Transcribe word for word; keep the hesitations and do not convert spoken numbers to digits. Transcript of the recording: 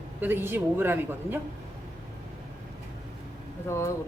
그래서 이십오 그램이거든요. 그래서 우리